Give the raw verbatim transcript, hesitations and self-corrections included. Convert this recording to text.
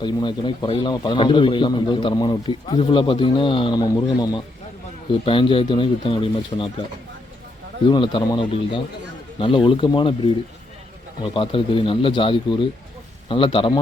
பதிமூணாயிரத்தி ரூபாய்க்கு குறையில்லாமல் பதினாலு குறையில்லாமல் இந்த ஒரு தரமான குட்டி. இது ஃபுல்லாக பார்த்தீங்கன்னா நம்ம முருகன் மாமா இது பதினஞ்சாயிரத்தி ரூபாய்க்கு விற்றாங்க அப்படிங்கிற மாதிரி சொன்னாப்புல. இதுவும் நல்ல தரமான குட்டிகள் தான். நல்ல ஒழுக்கமான பிரீடு. உங்களை பார்த்தாலே தெரியும். நல்ல ஜாதி கூறு, நல்ல தரமான.